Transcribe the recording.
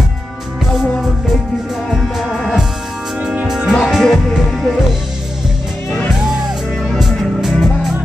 I wanna make you mine, my Colombian girl.